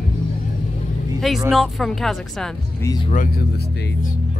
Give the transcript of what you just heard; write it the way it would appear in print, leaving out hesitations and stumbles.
He's not from Kazakhstan. These rugs in the States.